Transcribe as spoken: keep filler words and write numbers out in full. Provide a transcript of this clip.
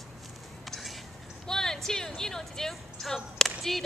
One, two, you know what to do. Humpty.